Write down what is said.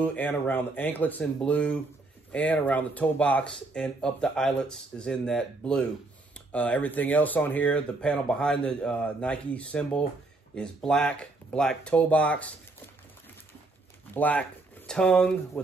And around the anklets in blue, and around the toe box and up the eyelets is in that blue. Everything else on here, the panel behind the Nike symbol is black, black toe box, black tongue with